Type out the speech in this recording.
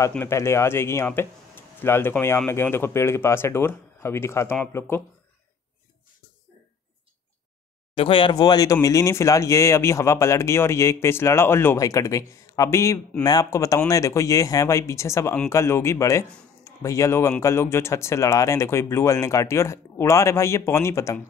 हाथ में पहले आ जाएगी यहाँ पे। फिलहाल देखो मैं यहाँ मैं गया हूँ, देखो पेड़ के पास है डोर, अभी दिखाता हूँ आप लोग को। देखो यार वो वाली तो मिली नहीं फिलहाल, ये अभी हवा पलट गई और ये एक पेच लड़ा और लो भाई कट गई। अभी मैं आपको बताऊँ ना, देखो ये हैं भाई पीछे सब अंकल लोग ही, बड़े भैया लोग, अंकल लोग जो छत से लड़ा रहे हैं। देखो ये ब्लू वाले ने काटी और उड़ा रहे भाई ये पौनी पतंग।